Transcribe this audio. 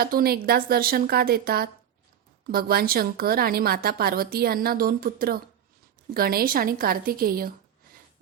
वर्षातून एकदाच दर्शन का देतात? भगवान शंकर आणि माता पार्वती यांना दोन पुत्र, गणेश आणि कार्तिकेय.